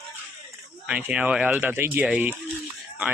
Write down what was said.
અહીંથી હવે હાલતા થઈ ગયા એ.